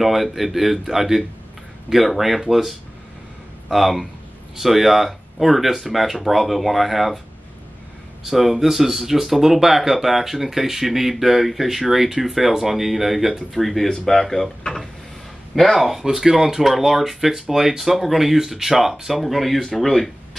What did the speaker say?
On it, I did get it rampless. So yeah, I ordered this to match a Bravo one I have. So this is just a little backup action in case you need, in case your A2 fails on you, you know, you got the 3B as a backup. Now, let's get on to our large fixed blade, something we're going to use to chop, something we're going to use to really